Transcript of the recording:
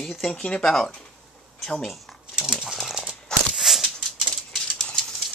Are you thinking about? Tell me. Tell me.